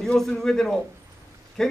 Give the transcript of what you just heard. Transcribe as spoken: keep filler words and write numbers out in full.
利用する上での。